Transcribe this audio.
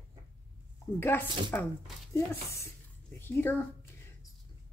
Gust of this, the heater.